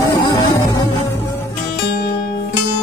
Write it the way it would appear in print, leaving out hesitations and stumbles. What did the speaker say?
(no speech)